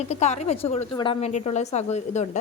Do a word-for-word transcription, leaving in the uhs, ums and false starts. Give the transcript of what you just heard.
കറി വെച്ച് കൊടുത്തു വിടാൻ വേണ്ടിയിട്ടുള്ള സൗ ഇതുണ്ട്.